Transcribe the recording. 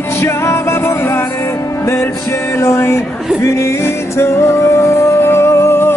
Cominciava a volare nel cielo infinito.